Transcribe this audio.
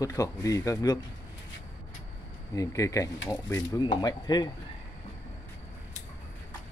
Xuất khẩu đi các nước. Nhìn cây cảnh họ bền vững và mạnh thế.